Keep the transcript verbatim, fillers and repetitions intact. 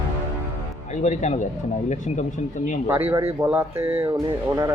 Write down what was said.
বাড়ি বাড়ি কেন যাচ্ছে না? ইলেকশন কমিশন তো নিয়ম রয়েছে। বাড়ি বাড়ি বলাতে উনি ওনারা।